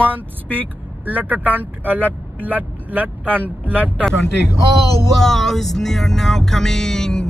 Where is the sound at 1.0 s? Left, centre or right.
Right.